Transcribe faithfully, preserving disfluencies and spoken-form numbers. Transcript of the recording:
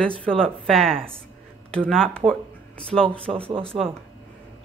This fill up fast. Do not pour slow, slow, slow, slow.